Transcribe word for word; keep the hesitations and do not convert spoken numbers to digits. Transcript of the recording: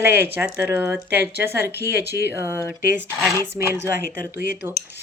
यायच्या, तर त्याच्यासारखी याची टेस्ट आणि स्मेल जो आहे तर तो येतो.